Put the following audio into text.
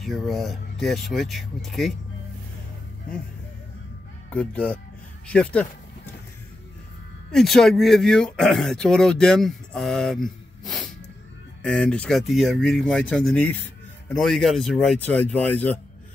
Your dash switch with the key. Good shifter. Inside rear view, it's auto dim, and it's got the reading lights underneath, and all you got is the right side visor.